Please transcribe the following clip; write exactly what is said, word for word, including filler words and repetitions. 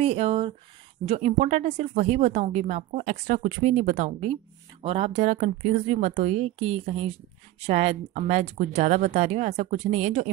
और जो इम्पोर्टेंट है सिर्फ वही बताऊंगी मैं आपको, एक्स्ट्रा कुछ भी नहीं बताऊंगी। और आप ज़रा कंफ्यूज भी मत होइए कि कहीं शायद मैं कुछ ज़्यादा बता रही हूँ, ऐसा कुछ नहीं है। जो।